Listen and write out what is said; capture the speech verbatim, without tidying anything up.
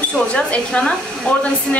Olacağız ekrana. Oradan isimleri